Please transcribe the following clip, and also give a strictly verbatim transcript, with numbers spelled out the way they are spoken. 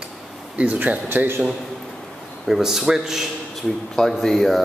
Ease of transportation. We have a switch, so we plug the uh,